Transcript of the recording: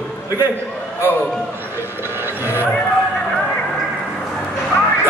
Okay. Oh.